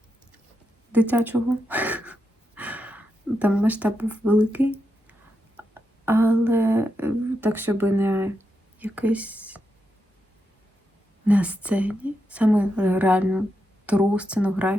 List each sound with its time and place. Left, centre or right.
0.9 s speech: centre
11.3 s speech: centre